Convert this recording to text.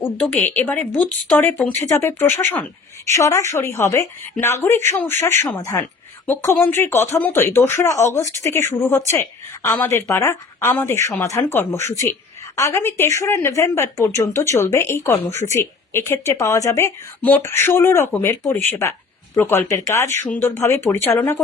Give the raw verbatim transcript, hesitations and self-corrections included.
উদ্যোগে এবারে বুথ স্তরে পৌঁছে যাবে প্রশাসন, সরাসরি হবে নাগরিক সমস্যার সমাধান। মুখ্যমন্ত্রীর কথা মতোই দোসরা অগস্ট থেকে শুরু হচ্ছে আমাদের পাড়া আমাদের সমাধান কর্মসূচি। আগামী তেসরা নভেম্বর পর্যন্ত চলবে এই কর্মসূচি। এক্ষেত্রে পাওয়া যাবে মোট ষোলো রকমের পরিষেবা। প্রকল্পের কাজ সুন্দরভাবে পরিচালনা।